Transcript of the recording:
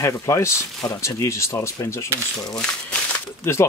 Have a place. I don't tend to use the stylus pens actually, straight away. There's lots.